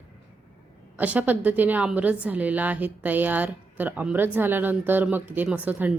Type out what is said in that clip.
अशा पद्धतीने आमरस झालेला आहे तयार. तर आमरस झाल्यानंतर मग ते मस्त थंड.